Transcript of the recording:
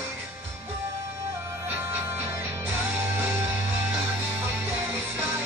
(no speech)